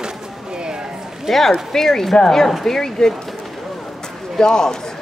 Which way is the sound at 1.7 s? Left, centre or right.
Centre.